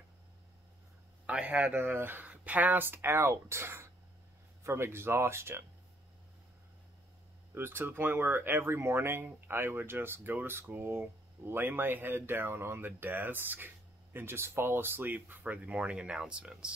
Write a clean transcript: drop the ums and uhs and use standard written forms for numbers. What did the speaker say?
I had passed out from exhaustion. It was to the point where every morning I would just go to school, lay my head down on the desk, and just fall asleep for the morning announcements.